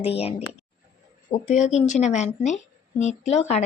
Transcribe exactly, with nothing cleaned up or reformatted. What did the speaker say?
తీయండి. ఉపయోగించిన వెంటనే నీటిలో కడగండి.